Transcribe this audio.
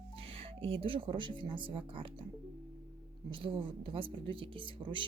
І дуже хороша фінансова карта. Можливо, до вас прийдуть якісь хороші.